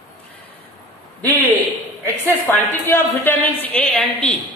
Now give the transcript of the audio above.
The excess quantity of vitamins A and D.